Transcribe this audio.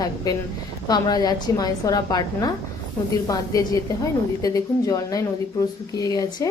থাকবেন। তো আমরা যাচ্ছি মাইসরা পাটনা, নদীর বাঁধ দিয়ে যেতে হয়। নদীতে দেখুন জল নাই, নদী পুরো শুকিয়ে গেছে।